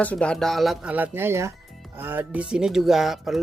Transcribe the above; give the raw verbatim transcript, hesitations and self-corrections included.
Sudah ada alat-alatnya ya. Uh, di sini juga perlu.